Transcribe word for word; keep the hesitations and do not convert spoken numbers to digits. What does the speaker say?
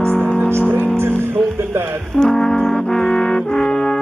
Sprinter unter den.